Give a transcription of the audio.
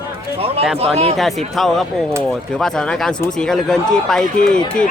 แต้มตอนนี้แค่10 เท่าครับโอ้โหถือว่าสถานการณ์สูสีกันเหลือเกินจี้ไปที่